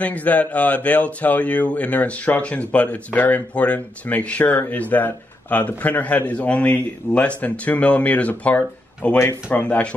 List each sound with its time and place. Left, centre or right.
0.0 s speech: left